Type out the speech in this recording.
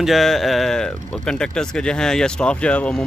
जो है कंट्रैक्टर्स के जो हैं या स्टाफ जो है वो।